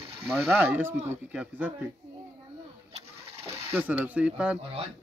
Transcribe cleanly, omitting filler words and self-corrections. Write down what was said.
Majd rájössz, mikor ki kell fizetni. Köszönöm szépen.